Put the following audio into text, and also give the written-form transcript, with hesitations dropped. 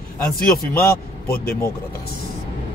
Han sido firmadas por demócratas.